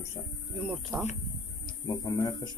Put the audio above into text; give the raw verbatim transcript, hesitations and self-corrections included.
Yumurta. Mıhlamaya.